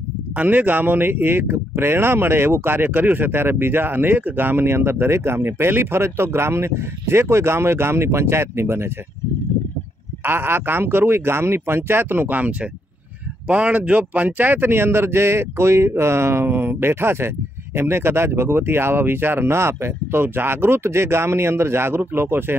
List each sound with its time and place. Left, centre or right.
0.4 s speech: right
10.2 s speech: right